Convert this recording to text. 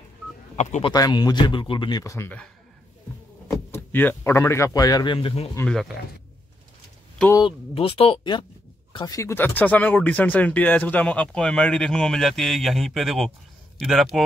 आपको पता है मुझे बिल्कुल भी नहीं पसंद है। ये ऑटोमेटिक आपको IRVM देखने को मिल जाता है। तो दोस्तों यार काफ़ी कुछ अच्छा सा मेरे को डिसेंट सा इंटीरियर, ऐसे कुछ आपको MID देखने को मिल जाती है। यहीं पे देखो इधर आपको।